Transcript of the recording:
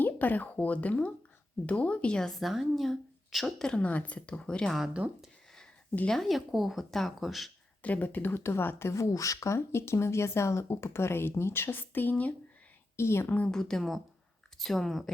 І переходимо до в'язання 14 ряду, для якого також треба підготувати вушка, які ми в'язали у попередній частині, і ми будемо в цьому